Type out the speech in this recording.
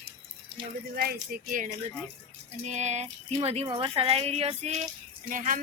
અને બધું વાય છે કેળ ને બધું. અને ધીમો ધીમો વરસાદ આવી રહ્યો છે અને સામે.